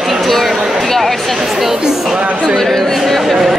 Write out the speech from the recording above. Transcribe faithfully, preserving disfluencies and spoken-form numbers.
Tour. We got our stethoscopes. Literally.